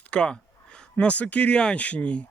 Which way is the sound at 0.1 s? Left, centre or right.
Left.